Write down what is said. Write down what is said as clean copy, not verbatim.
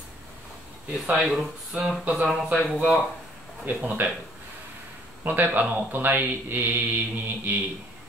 で、最後、ルッスン深皿の最後が、このタイプ。このタイプ、隣に